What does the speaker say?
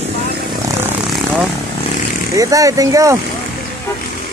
Oh. Sige tay, thank you.